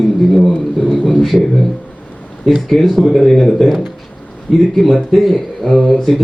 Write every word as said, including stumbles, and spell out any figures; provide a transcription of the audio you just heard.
ಇನ್ನೂ ಒಂದು ಒಂದು ವಿಷಯ ಇದೆ. ಎಸ್, ಕೇಳಿಸ್ಕೋಬೇಕಾದ್ರೆ ಏನಾಗುತ್ತೆ, ಇದಕ್ಕೆ ಮತ್ತೆ ಆ, ಸಿದ್ಧ.